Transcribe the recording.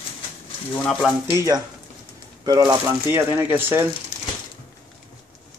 Y una plantilla, pero la plantilla tiene que ser.